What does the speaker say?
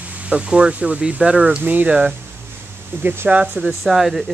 Of course, it would be better of me to get shots of this side.